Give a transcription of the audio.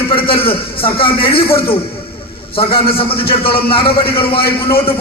വെളിപ്പെടുത്തരുത്. സർക്കാരിന് എഴുതി കൊടുത്തു. സർക്കാരിനെ സംബന്ധിച്ചിടത്തോളം നടപടികളുമായി മുന്നോട്ട്.